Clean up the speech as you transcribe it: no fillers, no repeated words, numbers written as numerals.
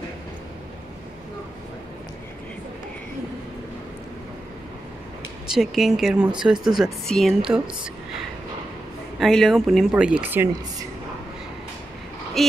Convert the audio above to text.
Chequen qué hermoso estos asientos. Ahí luego ponen proyecciones. Y